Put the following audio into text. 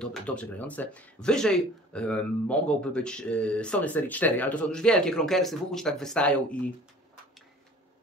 Dobrze grające. Wyżej mogłoby być Sony serii 4, ale to są już wielkie kronkersy, w uchu ci tak wystają i.